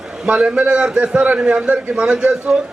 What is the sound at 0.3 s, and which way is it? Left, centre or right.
A man's voice, right.